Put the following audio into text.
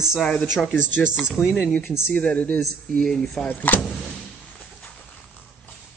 This side of the truck is just as clean, and you can see that it is E85 compatible.